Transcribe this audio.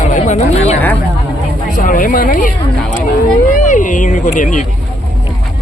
ไหลมานะเนี่ย สาไหลมานะเนี่ย ยังมีคนเห็นอีก